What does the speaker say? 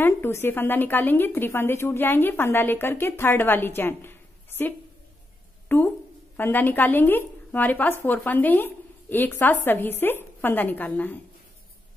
2 से फंदा निकालेंगे, 3 फंदे छूट जाएंगे, फंदा लेकर के थर्ड वाली चैन सिर्फ 2 फंदा निकालेंगे। हमारे पास 4 फंदे हैं, एक साथ सभी से फंदा निकालना है।